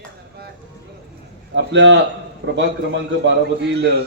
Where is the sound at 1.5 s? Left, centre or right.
Right.